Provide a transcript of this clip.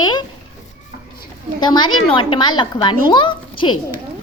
તમારી નોટમાં લખવાનું છે.